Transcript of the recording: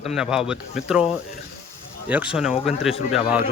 તમને ભાવ મિત્રો, 129 રૂપિયા ભાવ.